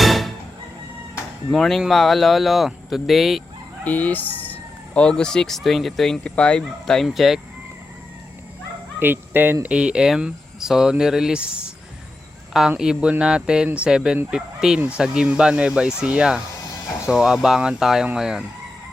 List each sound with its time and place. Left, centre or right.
0.0 s music: centre
1.5 s speech: centre
3.8 s fowl: centre
4.9 s speech: centre
9.0 s speech: right
9.6 s speech: centre
12.5 s speech: centre